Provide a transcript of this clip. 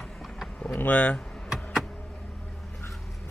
Cũng.